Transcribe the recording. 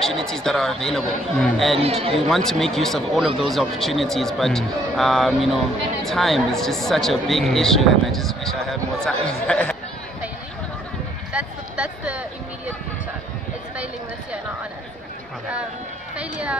Opportunities that are available, and you want to make use of all of those opportunities, but you know, time is just such a big issue, and I just wish I had more time. Failing. That's the immediate future. It's failing this year in our honors. Failure.